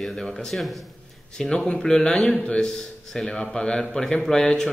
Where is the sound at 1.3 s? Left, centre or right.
Centre.